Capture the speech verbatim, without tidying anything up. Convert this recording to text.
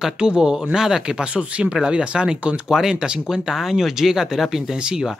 Tuvo nada, que pasó siempre la vida sana y con cuarenta, cincuenta años llega a terapia intensiva.